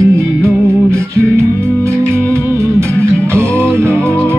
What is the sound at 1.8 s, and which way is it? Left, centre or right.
Music, right.